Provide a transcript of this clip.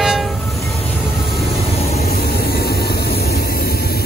(no speech)